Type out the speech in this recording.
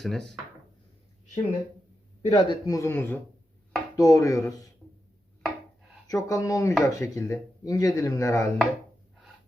Şimdi bir adet muzumuzu doğruyoruz. Çok kalın olmayacak şekilde ince dilimler halinde.